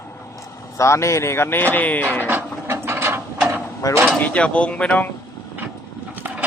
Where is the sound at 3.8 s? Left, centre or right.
Left.